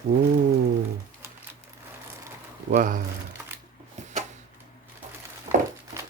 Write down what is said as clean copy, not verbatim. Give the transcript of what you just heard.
오, 와.